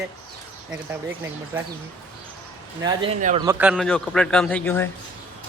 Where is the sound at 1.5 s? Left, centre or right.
Centre.